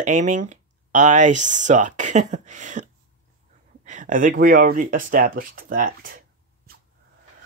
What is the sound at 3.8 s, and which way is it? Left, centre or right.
Speech, right.